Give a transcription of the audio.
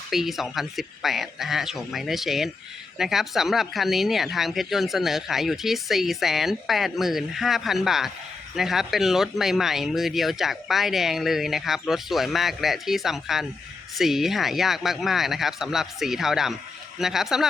ปี 2018 นะฮะโฉม Minor Change นะครับสำหรับคันนี้เนี่ยทางเพชรยนต์เสนอขายอยู่ที่ 485,000 บาทนะครับเป็นรถใหม่ๆ มือเดียวจากป้ายแดงเลยนะครับ รถสวยมากและที่สำคัญสีหายากมากๆนะครับสำหรับสีเทาดำนะครับสำหรับ